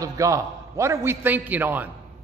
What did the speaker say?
of God? What are we thinking on?